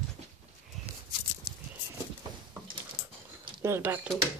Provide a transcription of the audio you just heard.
There's the bathroom.